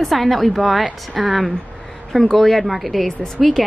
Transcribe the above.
The sign that we bought from Goliad Market Days this weekend.